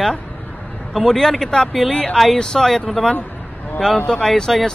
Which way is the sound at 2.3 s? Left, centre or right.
Centre.